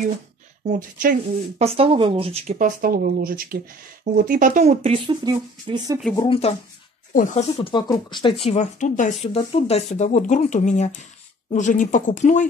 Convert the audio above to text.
Вот, чай по столовой ложечке, по столовой ложечке. Вот, и потом вот присыплю грунтом. Ой, хожу тут вокруг штатива, туда-сюда, туда-сюда. Вот грунт у меня уже не покупной.